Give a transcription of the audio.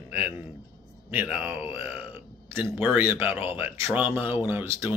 And you know, didn't worry about all that trauma when I was doing